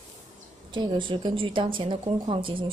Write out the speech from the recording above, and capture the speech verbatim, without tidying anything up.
这个是根据当前的工况进行。